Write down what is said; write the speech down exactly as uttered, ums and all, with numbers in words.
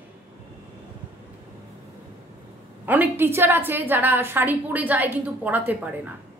অনেক টিচার আছে যারা শাড়ি পরে যায় কিন্তু পড়াতে পারে না।